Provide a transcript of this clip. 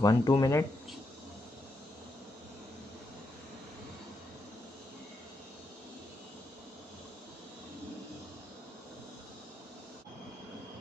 1-2 minutes.